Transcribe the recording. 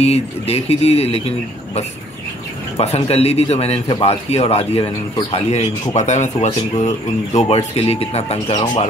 देखी थी लेकिन बस पसंद कर ली थी, तो मैंने इनसे बात की और आधी मैंने उनको उठा लिया। इनको पता है मैं सुबह से इनको उन दो बर्ड्स के लिए कितना तंग कर रहा हूँ, बार।